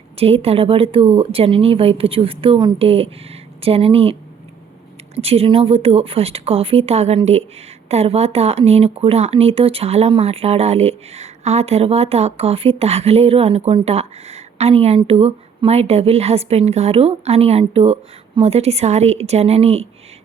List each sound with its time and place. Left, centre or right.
0.2 s speech: right